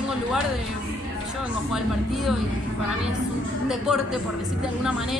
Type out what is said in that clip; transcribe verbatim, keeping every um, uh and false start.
Tengo el lugar de... Yo vengo a jugar el partido y para mí es un deporte, por decir de alguna manera.